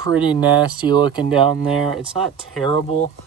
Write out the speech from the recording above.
Pretty nasty looking down there. It's not terrible.